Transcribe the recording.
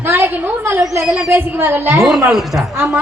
நாளைக்கு 100 நாள் வீட்டுல இதெல்லாம் பேசிக்குவாங்கல்ல. 100 நாள் விட்டா? ஆமா.